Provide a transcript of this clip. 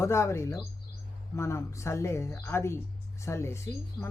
గోదావరిలో మనం చల్లేసి.